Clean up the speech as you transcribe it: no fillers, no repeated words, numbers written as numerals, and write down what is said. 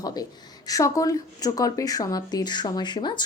হবে। সকল প্রকল্পের সমাপ্তির সময়সীমা।